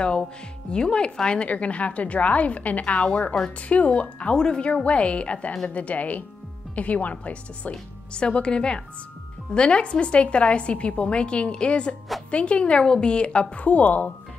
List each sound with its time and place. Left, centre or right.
0.7 s a woman's voice: left
8.1 s a woman's voice: left
13.7 s speech: left